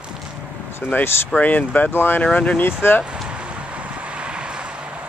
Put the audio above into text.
It's a nice spray-in bed liner underneath that.